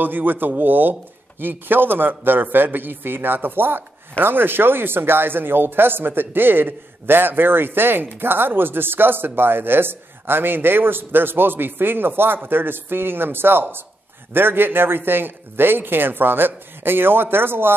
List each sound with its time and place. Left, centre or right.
0.0 s speech: right